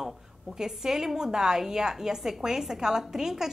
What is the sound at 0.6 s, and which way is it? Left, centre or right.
A woman's voice, centre.